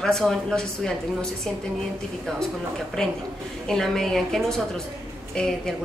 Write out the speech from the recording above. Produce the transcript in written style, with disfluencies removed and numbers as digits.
Razón, los estudiantes no se sienten identificados con lo que aprenden. En la medida en que nosotros de alguna